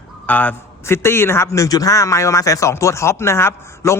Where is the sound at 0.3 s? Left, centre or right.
Centre.